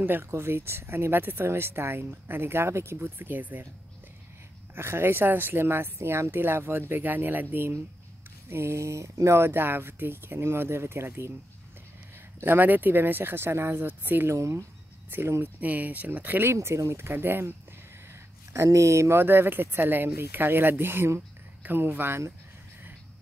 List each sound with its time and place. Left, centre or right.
0.0 s speech: right
4.7 s speech: right
12.4 s speech: right
14.3 s speech: right
15.1 s speech: right
16.6 s speech: right
17.0 s speech: right
18.5 s speech: right